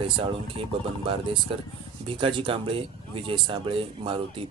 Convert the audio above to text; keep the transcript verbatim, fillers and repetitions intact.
Salunkhe, Baban Bardeskar, Bhikaji Kamble, Vijay Sable, Maruti.